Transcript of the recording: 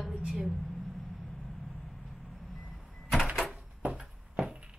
Only two.